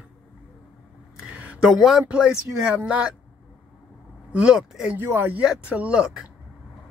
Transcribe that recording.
The one place you have not looked and you are yet to look.